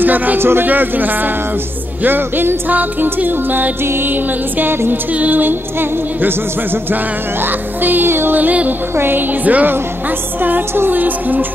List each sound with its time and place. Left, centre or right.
0.0 s speech: right
0.4 s music: right
0.7 s music: right
3.8 s music: right
4.1 s music: right
8.4 s music: right
8.9 s music: right
10.9 s music: right